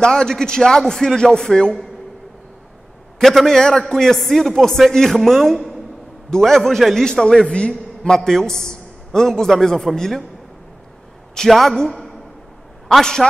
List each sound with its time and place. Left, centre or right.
0.0 s a man's voice: centre
3.2 s a man's voice: centre
7.3 s a man's voice: left
8.1 s a man's voice: centre
11.3 s a man's voice: centre
13.0 s a man's voice: centre